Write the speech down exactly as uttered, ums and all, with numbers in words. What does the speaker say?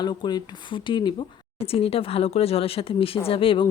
ভালো করে একটু ফুটিয়ে নিব। চিনিটা ভালো করে জলের সাথে মিশে যাবে এবং।